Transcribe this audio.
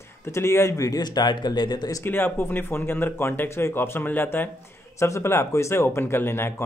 तो चलिए guys video start कर लेते हैं। तो इसके लिए आपको अपने फ़ोन के अंदर कॉन्टैक्ट्स का एक ऑप्शन मिल जाता है। सबसे पहले आपको इसे ओपन कर लेना है।